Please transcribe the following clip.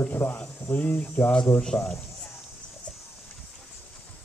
Trot, please jog or trot.